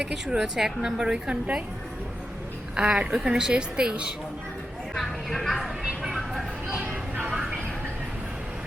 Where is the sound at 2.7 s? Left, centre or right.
Centre.